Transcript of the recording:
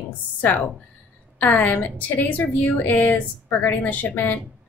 So today's review is regarding the shipment.